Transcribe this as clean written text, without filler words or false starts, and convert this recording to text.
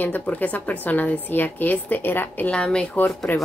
Porque esa persona decía que este era la mejor prueba.